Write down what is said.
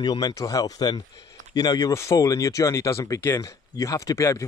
Your mental health, then, you know, you're a fool and your journey doesn't begin. You have to be able to